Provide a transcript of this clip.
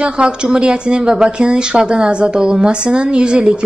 Xalq Cümhuriyyətinin və Bakının işğaldan azad olunmasının 100 illik.